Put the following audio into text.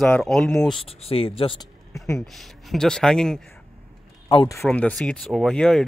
Are almost, say, just hanging out from the seats over here. It